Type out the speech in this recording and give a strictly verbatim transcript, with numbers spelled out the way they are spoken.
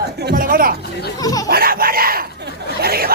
வாடா வாடா. வாடா வாடா.